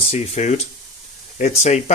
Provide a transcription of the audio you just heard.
Seafood. It's a